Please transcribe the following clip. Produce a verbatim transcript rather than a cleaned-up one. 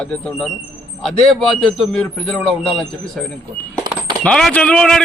బాధ్యత ఉన్నారు. అదే బాధ్యత మీరు ప్రజలు కూడా ఉండాలని చెప్పి సవినయంగా కోరుతున్నాను. నారా చంద్రబాబు నాయుడు.